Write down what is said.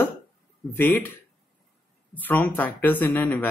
Weight from factors in an